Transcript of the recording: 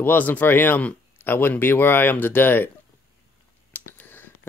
It wasn't for him, I wouldn't be where I am today.